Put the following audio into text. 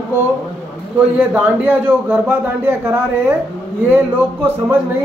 को तो ये दांडिया जो गरबा दांडिया करा रहे हैं, ये लोग को समझ नहीं।